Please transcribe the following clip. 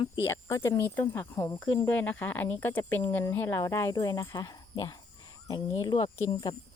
เปียกก็จะมีต้นผักโหมขึ้นด้วยนะคะ อันนี้ก็จะเป็นเงินให้เราได้ด้วยนะคะ เนี่ยอย่างนี้ลวกกินกับ